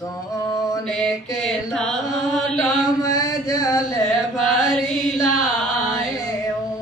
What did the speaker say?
सोने के लोटा में जल भरी लाए।